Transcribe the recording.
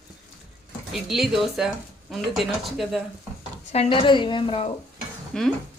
ఇడ్లీ దోశ ముందు తినొచ్చు కదా. సండే రోజు ఇవేం రావు. ఉమ్?